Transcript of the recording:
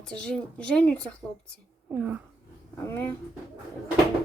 Женяться хлопці. Ну. А ми.